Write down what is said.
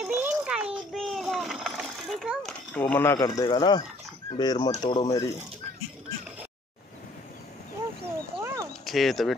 वो मना कर देगा ना, बेर मत तोड़ो मेरी। खेत।